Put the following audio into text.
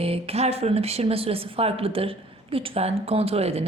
Her fırının pişirme süresi farklıdır. Lütfen kontrol ediniz.